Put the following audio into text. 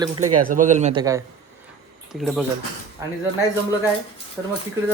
कुठले घ्यायचं बघल मी आता काय तिकडे बघल. आणि जर नाही जमलं काय तर मग तिकडे.